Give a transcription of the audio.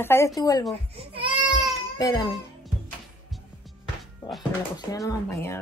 Dejar esto y vuelvo. Espérame. Voy a bajar la cocina nomás mañana.